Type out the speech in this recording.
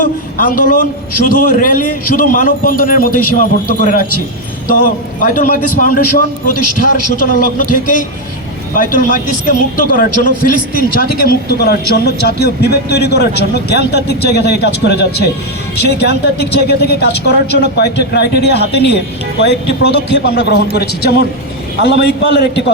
আন্দোলন, শুধু র্যালি, শুধু মানববন্ধনের মধ্যেই সীমাবদ্ধ করে রাখছি। তো বাইতুল মাকদিস ফাউন্ডেশন প্রতিষ্ঠার সূচনা লগ্ন থেকেই বাইতুল মাকদিসকে মুক্ত করার জন্য, ফিলিস্তিন জাতিকে মুক্ত করার জন্য, জাতীয় বিবেক তৈরি করার জন্য জ্ঞানতাত্ত্বিক জায়গা থেকে কাজ করে যাচ্ছে। সেই জ্ঞানতাত্ত্বিক জায়গা থেকে কাজ করার জন্য কয়েকটি ক্রাইটেরিয়া হাতে নিয়ে কয়েকটি পদক্ষেপ আমরা গ্রহণ করেছি। যেমন আল্লামা ইকবালের একটি